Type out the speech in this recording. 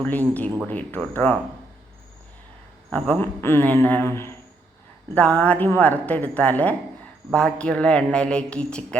ഉള്ളി ഇഞ്ചിയും കൂടി ഇട്ടു കേട്ടോ. അപ്പം പിന്നെ ഇതാദ്യം വറുത്തെടുത്താൽ ബാക്കിയുള്ള എണ്ണയിലേക്ക് ഈ ചിക്കൻ.